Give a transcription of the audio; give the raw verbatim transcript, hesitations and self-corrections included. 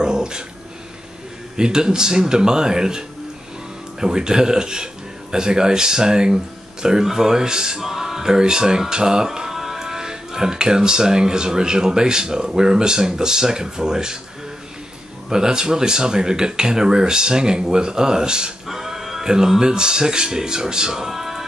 He didn't seem to mind, and we did it. I think I sang third voice, Barry sang top, and Ken sang his original bass note. We were missing the second voice. But that's really something to get Kenny Rare singing with us in the mid sixties or so.